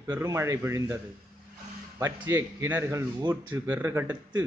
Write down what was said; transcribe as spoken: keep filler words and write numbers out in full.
பெருமழை பொழிந்தது. வற்றிய கிணறுகள் ஊற்று பெருக்கெடுத்து.